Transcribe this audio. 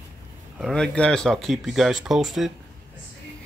All right, guys, I'll keep you guys posted.